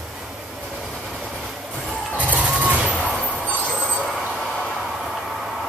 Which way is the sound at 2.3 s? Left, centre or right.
Right.